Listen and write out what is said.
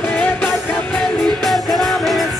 Dai capelli perderà.